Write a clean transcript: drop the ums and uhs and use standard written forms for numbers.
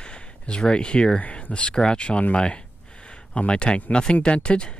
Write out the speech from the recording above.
Is right here, the scratch on my tank. Nothing dented.